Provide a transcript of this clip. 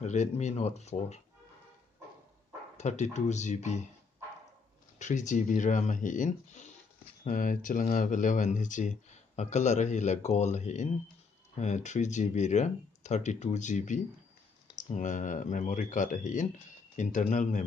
Redmi Note 4, 32 GB, 3 GB RAM ahin, chulanga veleu hen hiche a color ahile gold ahin, 3 GB RAM, 32 GB memory card ahin, internal memory.